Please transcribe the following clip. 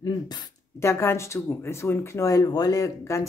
Da kannst du so ein Knäuel Wolle ganz